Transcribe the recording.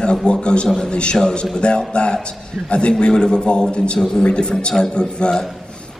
Of what goes on in these shows. And without that, I think we would have evolved into a very different type of